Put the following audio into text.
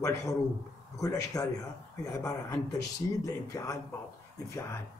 والحروب بكل أشكالها هي عبارة عن تجسيد لانفعال بعض انفعال.